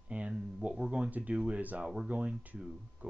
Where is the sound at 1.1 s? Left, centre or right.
Right.